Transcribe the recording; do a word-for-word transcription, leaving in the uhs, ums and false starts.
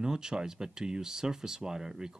No choice but to use surface water.